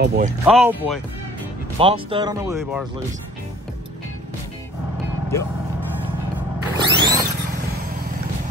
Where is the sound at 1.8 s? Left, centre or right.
Centre.